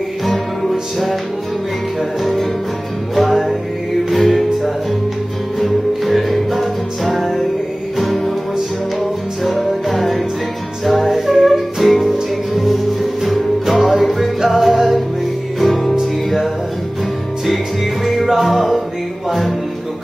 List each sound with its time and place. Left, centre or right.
0.3 s music: centre
3.2 s music: centre
5.6 s music: centre
9.4 s music: centre
13.2 s music: centre
18.0 s music: centre